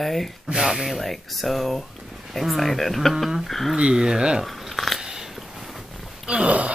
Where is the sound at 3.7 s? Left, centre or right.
Centre.